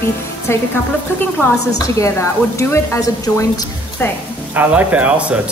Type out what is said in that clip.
Take a couple of cooking classes together or do it as a joint thing. I like that also.